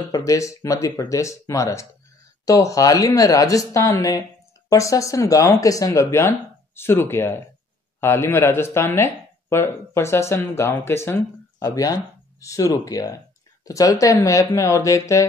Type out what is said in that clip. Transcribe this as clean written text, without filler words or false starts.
प्रदेश, मध्य प्रदेश, महाराष्ट्र। तो हाल ही में राजस्थान ने प्रशासन गांव के संग अभियान शुरू किया है। हाल ही में राजस्थान ने प्रशासन गांव के संग अभियान शुरू किया है। तो चलते हैं मैप में और देखते हैं।